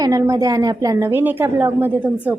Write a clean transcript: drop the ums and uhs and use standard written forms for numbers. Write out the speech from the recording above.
चॅनलमध्ये आणि आपल्या नवीन एका ब्लॉगमध्ये तुमचं.